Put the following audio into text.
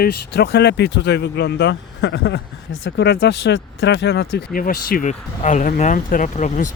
Już trochę lepiej tutaj wygląda. Więc akurat zawsze trafia na tych niewłaściwych. Ale mam teraz problem z